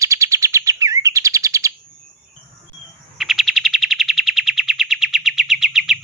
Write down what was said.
(no speech)